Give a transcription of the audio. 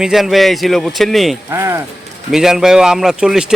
মিজান ভাই আইছিল, বুঝছেন নি? হ্যাঁ। মিজান ভাইও আমরা 40।